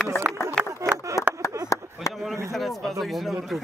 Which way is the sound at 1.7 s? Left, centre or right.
Left.